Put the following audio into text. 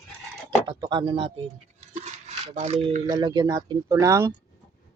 Patukan na natin. So bali lalagyan natin to ng